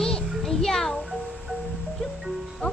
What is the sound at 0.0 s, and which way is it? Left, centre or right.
Music, centre.